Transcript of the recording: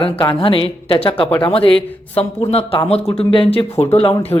कान्हाने त्याच्या कपाटामध्ये संपूर्ण कामत कुटुंबियांचे फोटो लावून ठेवले.